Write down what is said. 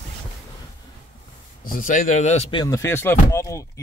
As I say there, this being the facelift model,